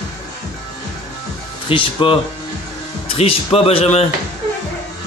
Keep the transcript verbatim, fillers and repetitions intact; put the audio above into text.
Triche pas. Triche pas, Benjamin.